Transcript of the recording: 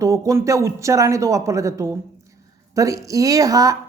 कोणत्या उच्चाराने तो वापरला जातो? तर ए हा.